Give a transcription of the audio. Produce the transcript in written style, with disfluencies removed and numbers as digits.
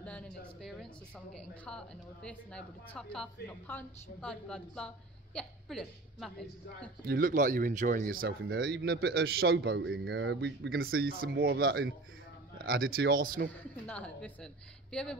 Learning experience of someone getting cut and all this and able to tuck up and not punch, blah, blah, blah. Yeah, brilliant. I'm happy. You look like you're enjoying yourself in there, even a bit of showboating. We're going to see some more of that added to your arsenal? No, listen, if you ever